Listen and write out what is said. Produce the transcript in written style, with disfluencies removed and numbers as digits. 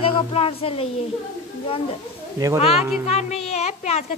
देखो प्लांट से लिए जो अंदर देखो देखो। आखिरकार में ये है प्याज का।